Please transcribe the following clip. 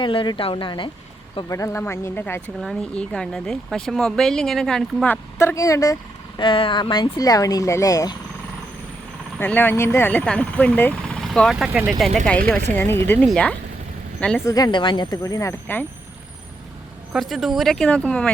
ഉള്ളൊരു ടൗണാണ്. അപ്പോൾ ഇവിടെയുള്ള മഞ്ഞിന്റെ കാഴ്ചകളാണ് ഈ കാണുന്നത്. പക്ഷെ മൊബൈലിൽ ഇങ്ങനെ കാണിക്കുമ്പോൾ അത്രയ്ക്കും കണ്ട് മനസ്സിലാവണില്ല അല്ലേ. നല്ല മഞ്ഞുണ്ട്, നല്ല തണുപ്പുണ്ട്. കോട്ടൊക്കെ ഉണ്ട് കേട്ടോ എന്റെ കയ്യിൽ, പക്ഷെ ഞാൻ ഇടുന്നില്ല. നല്ല സുഖമുണ്ട് മഞ്ഞത്ത് കൂടി നടക്കാൻ. കുറച്ച് ദൂരേക്ക് നോക്കുമ്പോൾ.